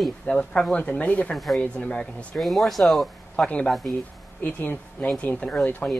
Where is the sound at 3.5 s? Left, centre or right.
Centre.